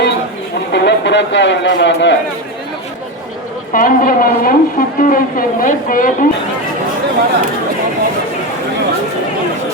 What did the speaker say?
முன்புள்ள புறக்காவல் நிலையமாக. ஆந்திர மாநிலம் சித்தூரை சேர்ந்த கோபி.